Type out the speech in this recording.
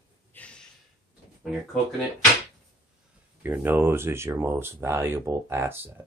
When you're cooking it, your nose is your most valuable asset.